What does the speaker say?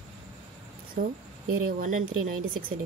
So area 1 and 3 96 cm.